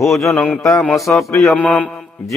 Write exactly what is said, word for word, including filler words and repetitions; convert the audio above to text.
ଭୋଜନଂ ତାମସ Priyam.